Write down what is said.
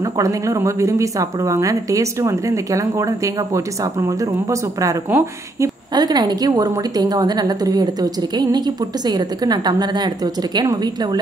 குழந்தைங்களும் ரொம்ப விரும்பி சாப்பிடுவாங்க. அந்த டேஸ்ட்டும் வந்துட்டு இந்த கிழங்கோட தேங்காய் பூ வச்சு சாப்பிடும்போது ரொம்ப சூப்பராக இருக்கும். அதுக்கு நான் இன்றைக்கி ஒரு முடி தேங்காய் வந்து நல்லா துருவி எடுத்து வச்சிருக்கேன். இன்றைக்கி புட்டு செய்கிறதுக்கு நான் டம்ளர் தான் எடுத்து வச்சிருக்கேன். நம்ம வீட்டில் உள்ள